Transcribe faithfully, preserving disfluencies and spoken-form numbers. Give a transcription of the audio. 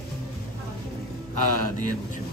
Uh, D M what you.